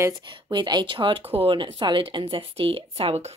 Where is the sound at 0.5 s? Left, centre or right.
Right.